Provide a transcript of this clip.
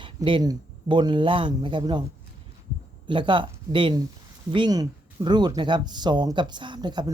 เด่นบนล่างนะครับพี่น้อง แล้วก็เด่นวิ่งรูดนะครับ2กับ3นะครับ